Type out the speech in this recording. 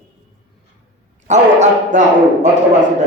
আও আকতাউ, অথবা সেটা।